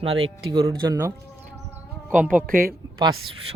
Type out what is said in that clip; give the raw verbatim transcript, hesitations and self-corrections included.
আপনার একটি গরুর জন্য কমপক্ষে পাঁচ।